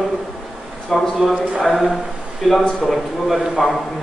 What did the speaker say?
Zwangsläufig eine Bilanzkorrektur bei den Banken.